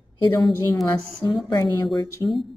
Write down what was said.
Redondinho, lacinho, perninha gordinha.